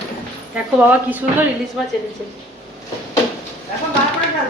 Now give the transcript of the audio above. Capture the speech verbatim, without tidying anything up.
দেখো বাবা কি সুন্দর ইলিশ মাছ এনেছে। এখন বার করে।